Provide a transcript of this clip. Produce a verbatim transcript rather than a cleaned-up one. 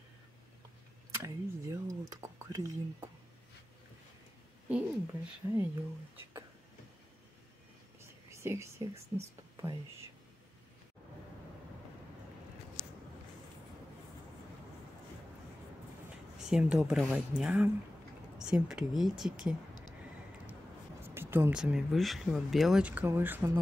А я сделала вот такую корзинку. И небольшая елочка. Всех-всех-всех с наступающим. Всем доброго дня. Всем приветики. С питомцами вышли. Вот белочка вышла.